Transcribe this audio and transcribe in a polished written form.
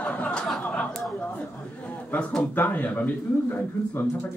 Das kommt daher, weil mir irgendein Künstler, und ich habe